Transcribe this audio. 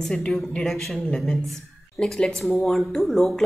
Sensitive deduction limits. Next, let's move on to local.